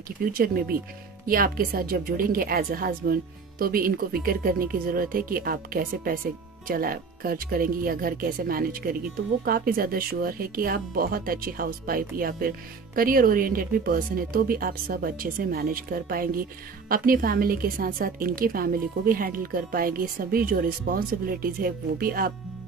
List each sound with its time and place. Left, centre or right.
0.2 s a woman's voice: right